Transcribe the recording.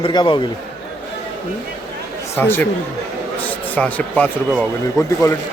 काय भाव गेली? 605 रुपये भाव गेले. कोणती क्वालिटी?